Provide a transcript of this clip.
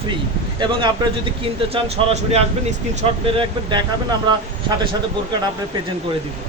Free. এবং আপনারা যদি কিনতে চান সরাসরি আসবেন, স্ক্রিনশট মেরে রাখবেন, দেখাবেন, আমরা সাথে সাথে বোরকাটা আপনার প্রেজেন্ট করে দিব।